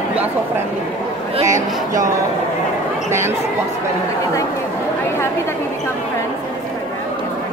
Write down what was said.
You are so friendly and your dance was very Okay, thank you. Are you happy that we become friends in this program? Yes.